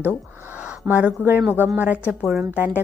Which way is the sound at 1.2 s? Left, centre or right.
Right.